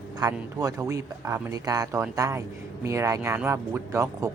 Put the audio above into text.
พันธุ์ทั่วทวีปอเมริกาตอนใต้ มีรายงานว่าบูลด็อก